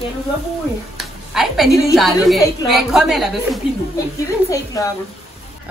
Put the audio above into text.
Uzobuya. Hayi, Benini njalo ke. Uyayikhomela bese uphinde ubuye. It didn't take long.